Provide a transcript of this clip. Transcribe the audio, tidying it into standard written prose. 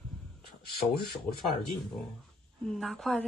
收拾收拾，差点劲，不？你拿筷子。